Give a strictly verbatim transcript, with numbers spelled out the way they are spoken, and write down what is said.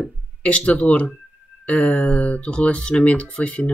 Esta dor uh, do relacionamento que foi finalizado.